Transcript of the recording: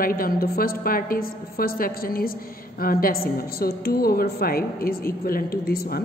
Write down the first part is, first section is decimal. So 2 over 5 is equivalent to this one.